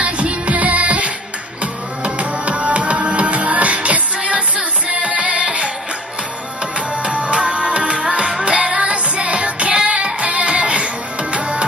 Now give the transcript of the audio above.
Imaginé que esto iba a suceder, pero no sé lo que.